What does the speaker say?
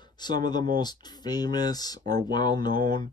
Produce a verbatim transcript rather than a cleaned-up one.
Some of the most famous or well-known.